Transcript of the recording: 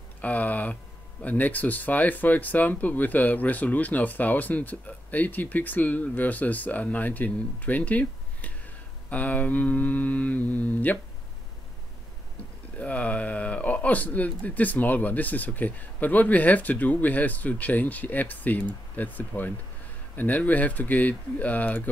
A Nexus 5, for example, with a resolution of 1080 pixel versus 1920. Yep. This small one, this is okay. But what we have to do, we have to change the app theme. That's the point. And then we have to go.